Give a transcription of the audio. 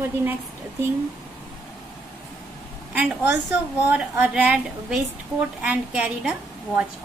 For the next thing. And also wore a red waistcoat and carried a watch.